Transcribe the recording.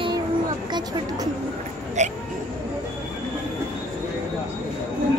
हूँ आपका छोटू।